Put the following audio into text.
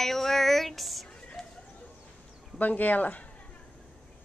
Fireworks. Banguela.